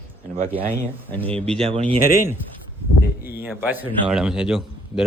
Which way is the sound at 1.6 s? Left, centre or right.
Right.